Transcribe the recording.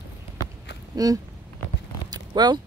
Well,